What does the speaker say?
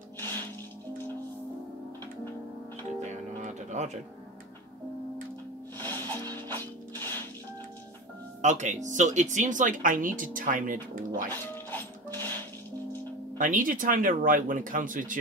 It's a good thing I know how to dodge it. Okay, so it seems like I need to time it right. I need to time it right when it comes to